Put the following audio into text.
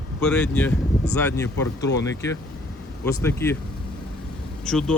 Передні, задні парктроники. Ось такі чудові.